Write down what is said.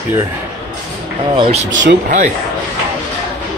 Here. Oh, there's some soup. Hi.